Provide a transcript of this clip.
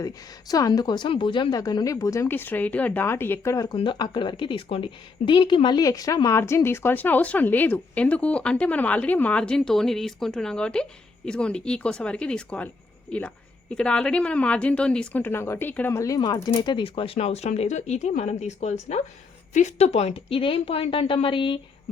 So అందుకోసం భుజం దగ్గర నుండి భుజంకి స్ట్రైట్గా డాట్ ఎక్కడి వరకు ఉందో అక్కడి వరకు తీసుకోండి. దీనికి మళ్ళీ ఎక్స్ట్రా మార్జిన్ తీసుకోవాల్సిన అవసరం లేదు. ఎందుకు అంటే మనం ఆల్రెడీ మార్జిన్తోని తీసుకుంటున్నాం కాబట్టి ఇదిగోండి ఈ కొస వరకు తీసుకోవాలి. ఇలా ఇక్కడ ఆల్రెడీ మనం మార్జిన్తో తీసుకుంటున్నాం కాబట్టి ఇక్కడ మళ్ళీ మార్జిన్ అయితే తీసుకోవాల్సిన అవసరం లేదు. ఇది మనం తీసుకోవాల్సిన ఫిఫ్త్ పాయింట్. ఇదేం పాయింట్ అంటాం మరి?